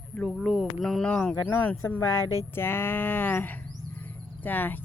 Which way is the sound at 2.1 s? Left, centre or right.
Left.